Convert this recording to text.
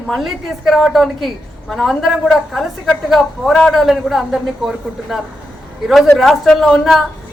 మళ్ళీ తీసుకురావడానికి మనం అందరం కూడా కలిసికట్టుగా పోరాడాలని కూడా అందరినీ కోరుకుంటున్నాను. ఈరోజు రాష్ట్రంలో ఉన్న